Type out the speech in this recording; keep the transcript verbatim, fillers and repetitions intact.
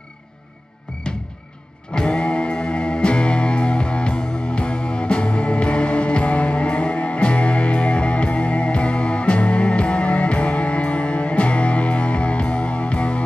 (no speech)